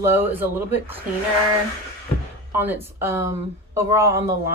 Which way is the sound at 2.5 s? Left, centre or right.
Centre.